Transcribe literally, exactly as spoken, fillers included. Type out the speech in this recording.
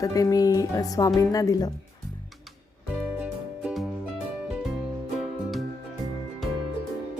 ते मी स्वामींना दिलं.